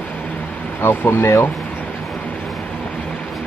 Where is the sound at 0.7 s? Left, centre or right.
Left.